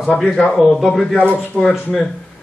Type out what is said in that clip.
Zabiega o dobry dialog społeczny.